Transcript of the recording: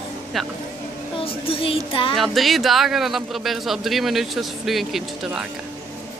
Ja. Dat was 3 dagen. Ja, 3 dagen en dan proberen ze op 3 minuutjes vlug een kindje te maken.